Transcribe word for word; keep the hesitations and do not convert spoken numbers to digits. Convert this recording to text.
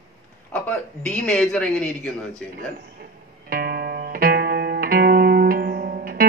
അപ്പൊ D major എങ്ങനെ ഇരിക്കും എന്ന് വെച്ച് കഴിഞ്ഞാൽ.